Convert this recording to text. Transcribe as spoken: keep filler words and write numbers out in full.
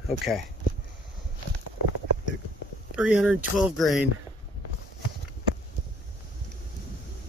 Okay. three hundred twelve grain.